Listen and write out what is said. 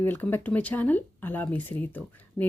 Welcome back to my channel అలా మీ శ్రీతో. నేను.